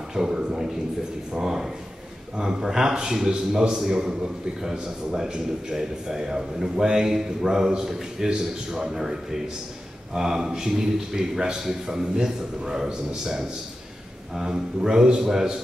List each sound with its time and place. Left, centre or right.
0.1 s a man's voice: centre
5.3 s a man's voice: centre